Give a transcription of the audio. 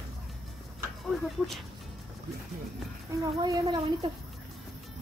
Uy, pucha. Venga, güey, dame la manita.